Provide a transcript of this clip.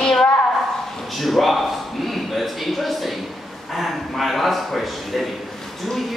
Giraffe. Giraffes. That's interesting. And my last question, David, do you